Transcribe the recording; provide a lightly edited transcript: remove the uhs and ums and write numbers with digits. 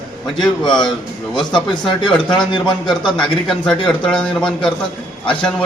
म्हणजे व्यवस्थापनासाठी अडथळा निर्माण करतात, नागरिकांसाठी अडथळा निर्माण करतात, अशांवर.